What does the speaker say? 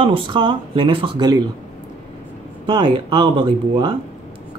נוסחה לנפח גליל. פאי r בריבוע.